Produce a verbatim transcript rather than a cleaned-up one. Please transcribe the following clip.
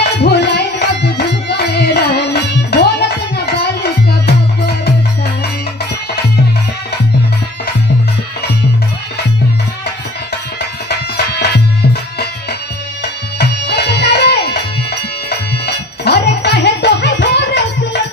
भुलाइल मत झुमकाए रानी, बोलत न बालू का परेशानी। अरे काहे तो है भोरे से।